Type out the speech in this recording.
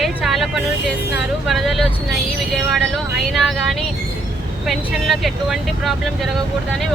చాలా పనులు చేస్తున్నారు. వరదలు వచ్చినాయి విజయవాడలో, అయినా కానీ పెన్షన్లకు ఎటువంటి ప్రాబ్లం జరగకూడదని.